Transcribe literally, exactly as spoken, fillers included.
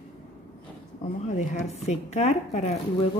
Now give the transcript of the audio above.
Vamos a dejar secar para luego.